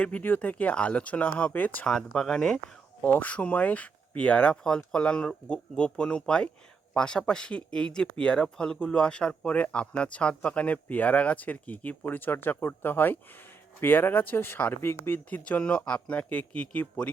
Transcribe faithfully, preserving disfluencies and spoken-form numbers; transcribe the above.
Video থেকে আলোচনা হবে ছাদ বাগানে অসময়ে পেয়ারা ফল ফলানোর গোপন উপায়। পাশাপাশি এই যে পেয়ারা ফলগুলো আসার পরে আপনার ছাদ বাগানে পেয়ারা গাছের কী কী পরিচর্যা করতে হয়, পেয়ারা গাছের সার্বিক বৃদ্ধির জন্য আপনাকে কি কি পরি।